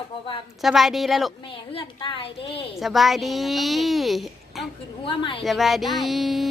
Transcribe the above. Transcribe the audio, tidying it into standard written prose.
เพราะว่า สบายดีแล้วลูก แม่เฮือนตายเด้ สบายดี ต้องขึ้นหัวใหม่ สบายดี